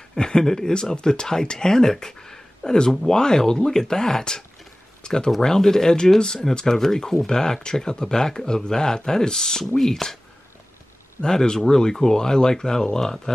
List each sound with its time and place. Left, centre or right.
0.1 s speech: centre
11.1 s speech: centre